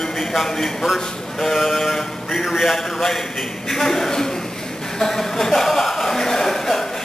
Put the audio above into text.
Become the first Reader Reactor writing team.